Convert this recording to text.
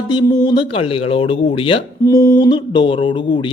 13 കള്ളികളോട് കൂടിയ 3 ഡോറോട് കൂടിയ.